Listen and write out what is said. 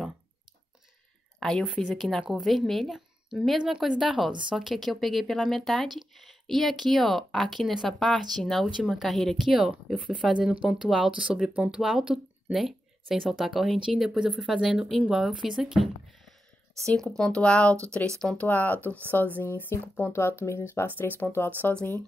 Ó. Aí, eu fiz aqui na cor vermelha, mesma coisa da rosa, só que aqui eu peguei pela metade. E aqui, ó, aqui nessa parte, na última carreira aqui, ó, eu fui fazendo ponto alto sobre ponto alto, né? Sem soltar a correntinha, depois eu fui fazendo igual eu fiz aqui. 5 ponto alto, 3 ponto alto, sozinho, 5 ponto alto, mesmo espaço, 3 ponto alto, sozinho.